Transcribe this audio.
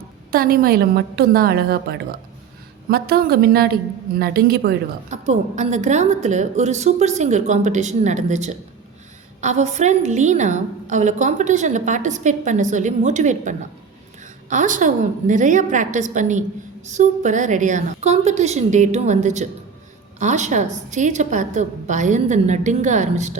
தனிமையில் மட்டும்தான் அழகாக பாடுவாள். மற்றவங்க முன்னாடி நடுங்கி போயிடுவா. அப்போது அந்த கிராமத்தில் ஒரு super singer competition நடந்துச்சு. அவள் ஃப்ரெண்ட் லீனா அவளை காம்படிஷனில் பார்ட்டிசிபேட் பண்ண சொல்லி மோட்டிவேட் பண்ணாள். ஆஷாவும் நிறையா ப்ராக்டிஸ் பண்ணி சூப்பராக ரெடியானா. காம்படிஷன் டேட்டும் வந்துச்சு. ஆஷா ஸ்டேஜை பார்த்து பயந்து நடுங்க ஆரம்பிச்சிட்டா.